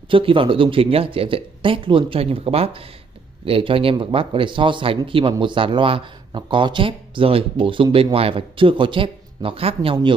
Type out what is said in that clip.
Trước khi vào nội dung chính nhá, thì em sẽ test luôn cho anh em và các bác, để cho anh em và các bác có thể so sánh khi mà một dàn loa nó có chép rời bổ sung bên ngoài và chưa có chép nó khác nhau nhiều.